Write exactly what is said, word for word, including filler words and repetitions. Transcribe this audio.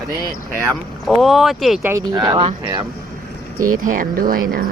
อันนี้แถม โอ้เจ๊ใจดีแต่ว่า อันนี้แถม เจ๊แถมด้วยนะคะ